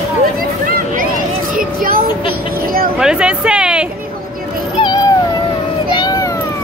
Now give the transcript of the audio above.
Who's it from? Jovi. What does it say? Can you hold your baby?